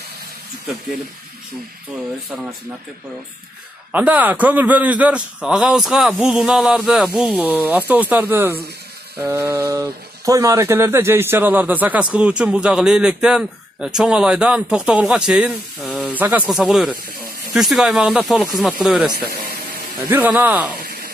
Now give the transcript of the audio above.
Жүктөп келип, ушул ресторанга чейин алып келип коебуз. Анда көңүл бөлүңүздөр, агабызга бул унааларды, бул автобустарды той мааракелерде же иш чараларда заказ кылуу үчүн бул жагы Лейлектен, Чоң Алайдан Токтогулга чейин заказ кылса боло берет экен. Түштүк аймагында толук кызмат кыла бересиздер. Бир гана.